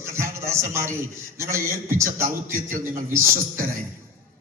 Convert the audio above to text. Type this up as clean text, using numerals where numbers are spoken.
കർത്താവിന്റെ ദാസന്മാരെ, നിങ്ങളെ ഏൽപ്പിച്ച ദൗത്യത്തിൽ നിങ്ങൾ വിശ്വസ്തരായിരിക്കും.